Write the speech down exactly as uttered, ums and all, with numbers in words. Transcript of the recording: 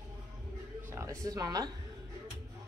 So this is Mama.